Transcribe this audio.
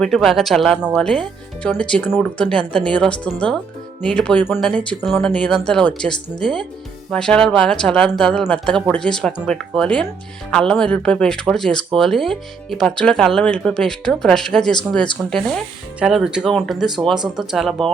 పెట్టి బాగా చల్లారనివ్వాలి. చూడండి, చికెన్ ఉడుకుతుంటే ఎంత నీరు వస్తుందో. నీళ్ళు పోయకుండానే చికెన్లో ఉన్న నీరంతా ఇలా వచ్చేస్తుంది. మసాలాలు బాగా చల్లారిన తర్వాత మెత్తగా పొడి చేసి పక్కన పెట్టుకోవాలి. అల్లం వెల్లుల్లిపాయ పేస్ట్ కూడా చేసుకోవాలి. ఈ పచ్చడిలోకి అల్లం వెల్లుల్లిపాయ పేస్ట్ ఫ్రెష్గా చేసుకుని వేసుకుంటేనే చాలా రుచిగా ఉంటుంది. సువాసనతో చాలా బాగుంటుంది.